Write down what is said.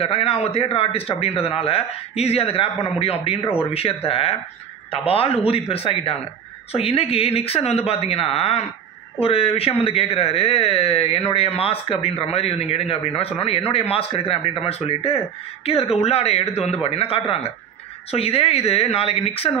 காட்டுறாங்க. ஏன்னா அவங்க தியேட்டர் ஆர்டிஸ்ட் அப்படின்றதுனால ஈஸியாக அந்த கிராப் பண்ண முடியும் அப்படின்ற ஒரு விஷயத்த தபால் ஊதி பெருசாக்கிட்டாங்க. ஸோ இன்றைக்கி நிக்சன் வந்து பார்த்தீங்கன்னா ஒரு விஷயம் வந்து கேட்குறாரு, என்னுடைய மாஸ்க் அப்படின்ற மாதிரி நீங்கள் எடுங்க அப்படின்ற மாதிரி சொன்னோன்னே என்னுடைய மாஸ்க் எடுக்கிறேன் அப்படின்ற மாதிரி சொல்லிட்டு கீழே இருக்க உள்ளாடையை எடுத்து வந்து பார்த்தீங்கன்னா காட்டுறாங்க. ஸோ இதே இது நாளைக்கு நிக்சன்.